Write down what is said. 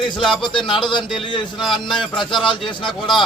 లేకపోతే నడదని తెలియజేసిన అన్న ప్రచారాలు చేసినా కూడా.